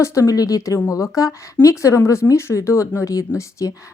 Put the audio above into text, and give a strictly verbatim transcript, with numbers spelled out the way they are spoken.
сто мілілітрів молока, міксером розмішую до однорідності.